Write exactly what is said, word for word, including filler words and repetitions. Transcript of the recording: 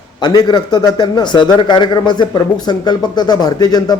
अनेक रक्तदात्यांना सदर कार्यक्रमाचे प्रमुख संकल्पक तथा भारतीय जनता.